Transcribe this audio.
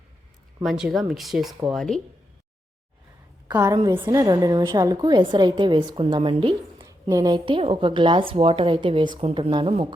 మంచిగా మిక్స్ చేసుకోవాలి. కారం వేసిన 2 నిమిషాలకు ఎసరైతే వేసుకుందామండి. నేనైతే ఒక గ్లాస్ వాటర్ అయితే వేసుకుంటున్నాను.